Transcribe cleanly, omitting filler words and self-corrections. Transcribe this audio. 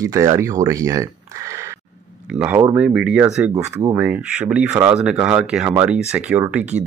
की तैयारी हो रही है। लाहौर में मीडिया से गुफ्तगू में शिबली फराज ने कहा कि हमारी सिक्योरिटी की।